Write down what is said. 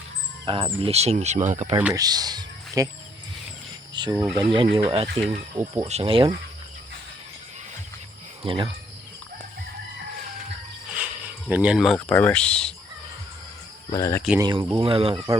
Blessings, mga ka-farmers. Okay? So ganyan yung ating upo sa ngayon. Yan o. Ganyan, mga ka-farmers. Malalaki na yung bunga, mga ka-farmers.